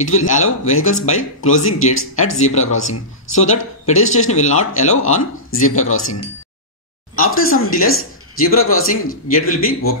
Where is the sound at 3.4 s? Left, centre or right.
Centre.